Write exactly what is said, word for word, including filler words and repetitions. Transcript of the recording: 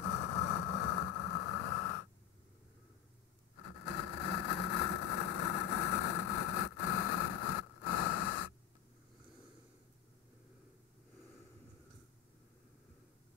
(no speech)